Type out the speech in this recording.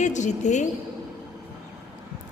જ રીતે.